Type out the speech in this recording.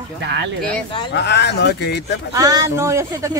Dale, dale. Ah, no, es que ahí te Ah, no, yo siento que